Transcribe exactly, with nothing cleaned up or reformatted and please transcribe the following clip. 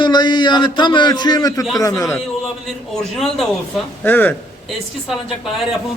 Dolayı yani tam ölçüyü mü tutturamıyorlar? Yan sanayi olabilir, orijinal de olsa Evet. eski salıncakla ayar yapıldığı.